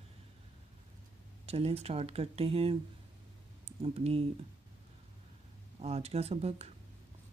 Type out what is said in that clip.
चलें स्टार्ट करते हैं अपनी आज का सबक।